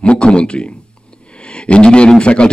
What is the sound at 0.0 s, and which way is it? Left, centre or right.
Speech, left.